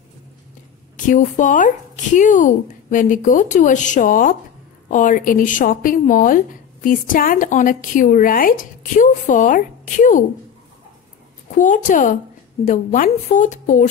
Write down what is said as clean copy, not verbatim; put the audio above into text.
Q for queue. When we go to a shop or any shopping mall, we stand on a queue, right? Q for queue. Quarter, the 1/4 portion.